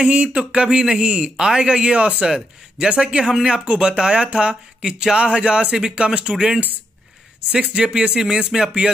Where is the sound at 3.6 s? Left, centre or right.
Right.